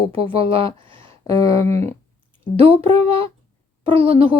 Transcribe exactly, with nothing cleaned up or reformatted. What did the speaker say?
Купувала ем, добрива пролонговане.